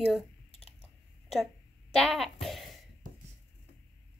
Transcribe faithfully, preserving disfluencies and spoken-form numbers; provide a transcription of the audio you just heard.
Tak. Tak.